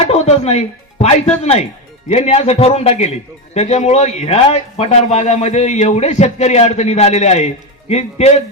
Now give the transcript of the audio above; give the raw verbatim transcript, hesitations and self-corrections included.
आठवतच नाही, पाहायचंच नाही, यांनी असं ठरवून टाकेले. त्याच्यामुळं ह्या पठार भागामध्ये एवढे शेतकरी अडचणीत आलेले आहे की ते.